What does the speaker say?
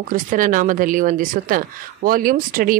ಕ್ರಿಸ್ತನ ನಾಮದಲ್ಲಿ ವಂದಿಸುತ್ತಾ volume study.